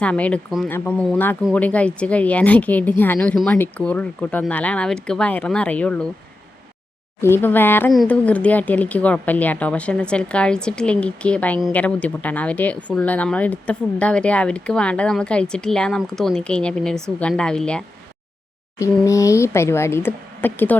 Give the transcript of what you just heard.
സമയമെടുക്കും. അപ്പോൾ മൂന്നാൾക്കും കൂടി കഴിച്ച് കഴിയാനൊക്കെ ആയിട്ട് ഞാനൊരു മണിക്കൂർ എടുക്കും കേട്ടോ. എന്നാലാണ് അവർക്ക് വയറ് നിറയുള്ളൂ. ഇനിയിപ്പോൾ വേറെ എന്ത് വികൃതി കാട്ടിയാലും എനിക്ക് കുഴപ്പമില്ല കേട്ടോ. പക്ഷേ എന്താ വെച്ചാൽ കഴിച്ചിട്ടില്ലെങ്കിൽ എനിക്ക് ഭയങ്കര ബുദ്ധിമുട്ടാണ്. അവർ ഫുള്ള് നമ്മളെടുത്ത ഫുഡ് അവർക്ക് വേണ്ടത് നമ്മൾ കഴിച്ചിട്ടില്ല എന്ന് നമുക്ക് തോന്നിക്കഴിഞ്ഞാൽ പിന്നെ ഒരു സുഖം ഉണ്ടാവില്ല. പിന്നെ ഈ പരിപാടി ഇതിപ്പം എനിക്ക്.